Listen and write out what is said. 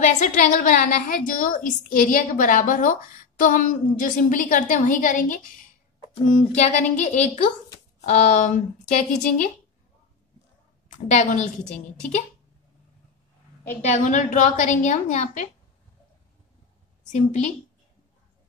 ऐसा ट्रायंगल बनाना है जो इस एरिया के बराबर हो, तो हम जो सिंपली करते हैं वही करेंगे। क्या करेंगे, एक क्या खींचेंगे, डायगोनल खींचेंगे, ठीक है। एक डायगोनल ड्रॉ करेंगे हम यहाँ पे सिंपली।